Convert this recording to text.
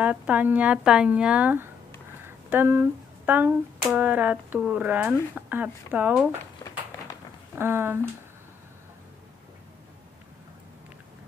Tanya-tanya tentang peraturan atau.